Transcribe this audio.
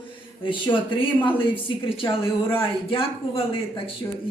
Що отримали, всі кричали "Ура" і дякували. Так що.